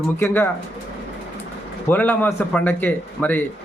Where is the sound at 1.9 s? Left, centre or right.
Centre.